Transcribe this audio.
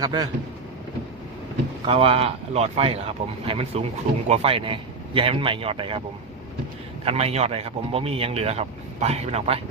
ครับเด้อ ก็ว่าหลอดไฟเหรอครับผมให้มันสูงสูงกว่าไฟแน่อย่าให้มันไหม้ยอดเลยครับผม คันไหม้ยอดเลยครับผมบ่มีหยังเหลือครับไปพี่น้องไป